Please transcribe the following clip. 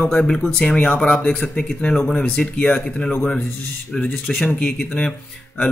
का बिल्कुल सेम है। यहाँ पर आप देख सकते हैं कितने लोगों ने विजिट किया, कितने लोगों ने रजिस्ट्रेशन की, कितने।